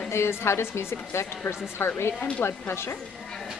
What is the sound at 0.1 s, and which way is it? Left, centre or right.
Speech, left.